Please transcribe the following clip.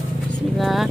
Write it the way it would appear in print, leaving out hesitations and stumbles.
Bismillah.